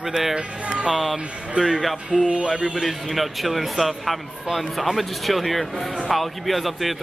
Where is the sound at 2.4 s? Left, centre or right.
Right.